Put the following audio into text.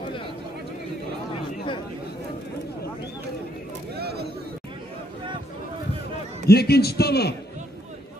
Экинчи табак.